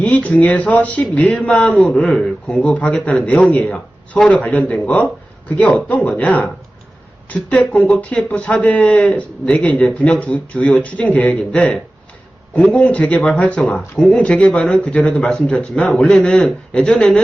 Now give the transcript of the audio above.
이 중에서 11만 호를 공급하겠다는 내용이에요. 서울에 관련된 거. 그게 어떤 거냐? 주택 공급 TF 4대 4개 이제 분양 주요 추진 계획인데, 공공재개발 활성화. 공공재개발은 그전에도 말씀드렸지만, 원래는 예전에는